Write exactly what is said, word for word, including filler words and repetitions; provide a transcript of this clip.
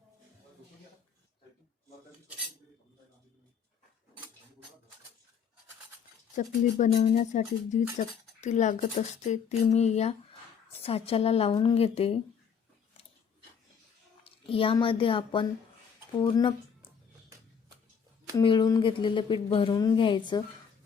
चकली बनवण्यासाठी जी चकती लागत असते ती मी या साच्याला लावून घेते. यामध्ये आपण पूर्ण मिळून घेतलेलं पीठ भरून घ्यायचं.